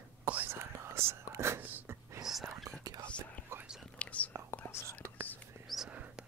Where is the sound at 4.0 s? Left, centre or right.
Centre.